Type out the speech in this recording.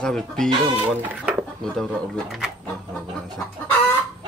ថាវាពីរទៅមិនមើលទៅរករបៀបរកសិន។